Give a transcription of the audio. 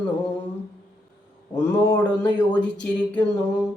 ഒന്നോടൊന്ന് യോജിച്ചിരിക്കുന്നു.